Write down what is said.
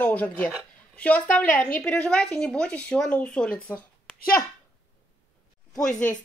Уже где. Все оставляем, не переживайте, не бойтесь, все оно усолится. Все. Пусть здесь.